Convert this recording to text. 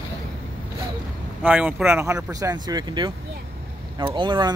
All right, you want to put it on 100% and see what it can do? Yeah. Now we're only running